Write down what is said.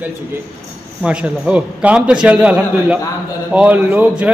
चुके। माशाल्लाह। हो काम तो चल रहा है अल्हम्दुलिल्लाह। और लोग जो है।